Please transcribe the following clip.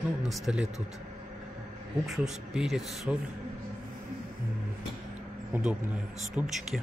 Ну, на столе тут уксус, перец, соль, удобные стульчики.